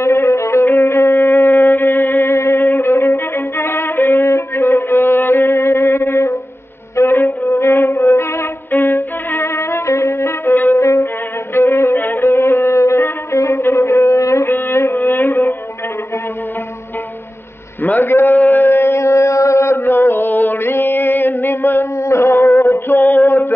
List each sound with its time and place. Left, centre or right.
0.0 s music: left
2.3 s music: left
2.6 s violin: left
7.0 s music: left
8.7 s music: left
14.5 s music: left
17.8 s a sound: left
18.7 s mantra: left
22.0 s a sound: left
23.2 s a sound: left